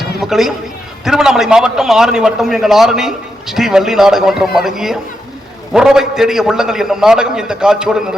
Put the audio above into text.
பொதுமக்களையும் திருவண்ணாமலை மாவட்டம் ஆரணி வட்டம் எங்கள் ஆரணி ஸ்ரீ வள்ளி நாடகம் ஒன்றும் வழங்கிய உறவை தேடிய உள்ளங்கள் என்னும் நாடகம் இந்த காட்சியோடு.